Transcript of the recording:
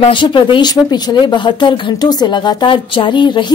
हिमाचल प्रदेश में पिछले 72 घंटों से लगातार जारी रही।